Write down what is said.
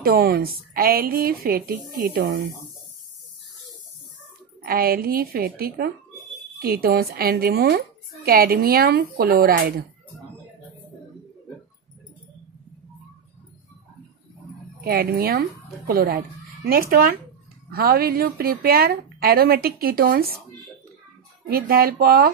Ketones, aliphatic ketones, aliphatic ketones, and remove cadmium chloride. Cadmium chloride. Next one, how will you prepare aromatic ketones? With the help of